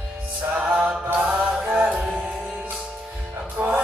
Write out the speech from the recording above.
Sa pag-alis ako.